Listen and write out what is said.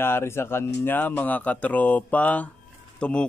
Nangyari sa kanya, mga katropa.